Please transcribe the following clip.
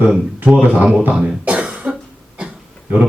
조합에서 아무것도 안 해요. 여러분.